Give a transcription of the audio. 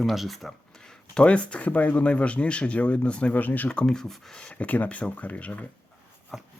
Scenarzysta. To jest chyba jego najważniejsze dzieło, jedno z najważniejszych komiksów, jakie napisał w karierze. A